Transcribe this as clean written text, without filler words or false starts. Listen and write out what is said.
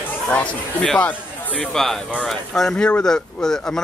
Awesome. Give me five. Give me five. All right. All right, I'm here with I'm going